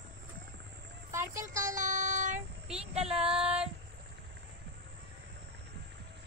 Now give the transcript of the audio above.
Purple color, pink color.